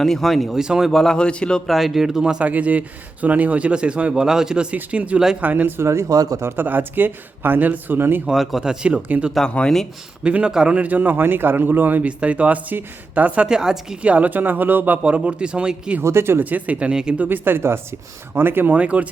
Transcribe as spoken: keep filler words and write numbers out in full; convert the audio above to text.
হয়নি। ওই সময় বলা হয়েছিল, প্রায় দেড় দু মাস আগে যে শুনানি হয়েছিল, সেই সময় বলা হয়েছিল sixteen July final শুনানি হওয়ার কথা, অর্থাৎ আজকে ফাইনাল শুনানি হওয়ার কথা ছিল, কিন্তু তা হয়নি। বিভিন্ন কারণের জন্য হয়নি, কারণগুলো আমি বিস্তারিত আসছি। তার সাথে আজ কী কী আলোচনা হলো বা পরবর্তী সময় কী হতে চলেছে সেটা নিয়ে কিন্তু বিস্তারিত আসছি। অনেকে মনে করছে।